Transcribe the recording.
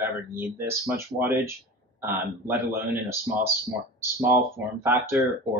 Ever need this much wattage, let alone in a small form factor or